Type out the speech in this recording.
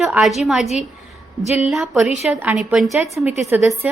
आजी माजी जिल्हा परिषद आणि पंचायत समिती सदस्य.